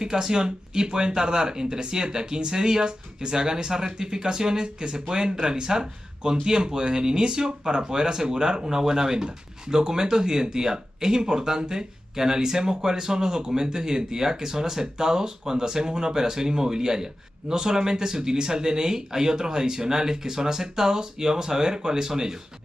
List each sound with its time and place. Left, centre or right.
0.0 s speech: centre